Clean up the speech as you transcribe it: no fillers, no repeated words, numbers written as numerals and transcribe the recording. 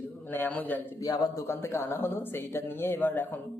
মানে এমন যাচ্ছে। দিয়ে আবার দোকান থেকে আনা হলো, সেইটা নিয়ে এবার এখন।